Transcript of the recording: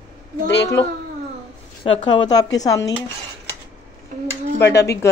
देख लो, रखा हुआ तो आपके सामने ही है, बट अभी।